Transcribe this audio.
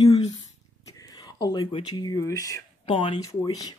Use I like what you use Bonnie's voice.